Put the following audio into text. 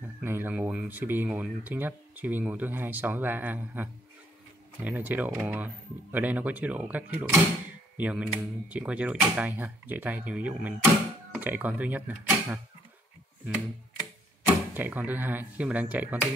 Này là nguồn CB nguồn thứ nhất, CB nguồn thứ hai 63A ha. Đấy là chế độ, ở đây nó có chế độ, các chế độ. Bây giờ mình chuyển qua chế độ chạy tay ha. Chạy tay thì ví dụ mình chạy con thứ nhất nè ha. Chạy con thứ hai, khi mà đang chạy con thứ